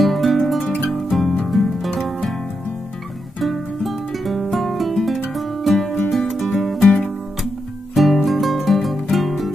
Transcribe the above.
(no speech)